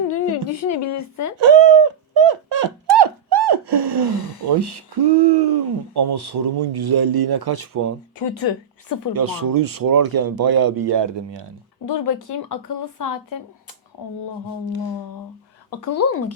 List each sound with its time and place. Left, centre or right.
0.1 s a woman's voice: left
1.4 s speech: right
1.8 s a sound: right
4.4 s speech: right
8.2 s a woman's voice: left
9.1 s speech: right
12.5 s a woman's voice: left
15.8 s speech: left